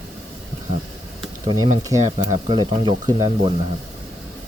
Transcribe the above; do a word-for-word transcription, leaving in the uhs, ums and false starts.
ครับ ตัวนี้มันแคบนะครับ ก็เลยต้องยกขึ้นด้านบนนะครับ